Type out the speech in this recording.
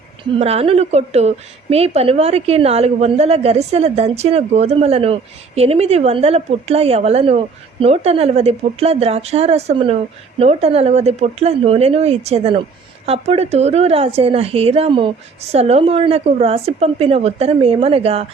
మ్రానులు కొట్టు మీ పనివారికి 400 గరిసెల దంచిన గోధుమలను, 800 పుట్ల యవలను, 140 పుట్ల ద్రాక్షారసమును, 140 పుట్ల నూనెను ఇచ్చెదను. అప్పుడు తూరు రాజైన హీరాము సొలొమోనునకు వ్రాసి పంపిన ఉత్తరం ఏమనగా.